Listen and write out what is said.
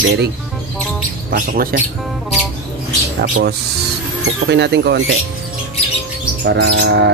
Bearing. Pasok na siya. Tapos pukpukin natin konti para.